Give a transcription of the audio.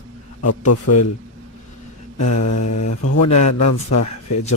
الطفل. فهنا ننصح في إجراء.